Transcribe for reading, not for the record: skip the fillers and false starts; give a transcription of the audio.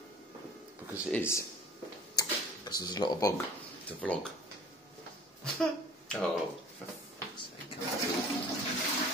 Because it is. Because there's a lot of bog to vlog. Oh, for fuck's sake.